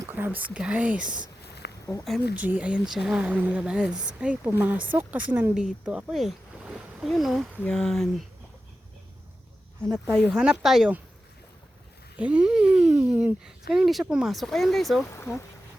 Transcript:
Crabs, guys. OMG, ayan siya, lumalabas. Ay, pumasok kasi nandito ako eh. Ayun oh, yan. Hanap tayo, hanap tayo. Ayan. Sana hindi siya pumasok. Ayan guys, oh. Oh.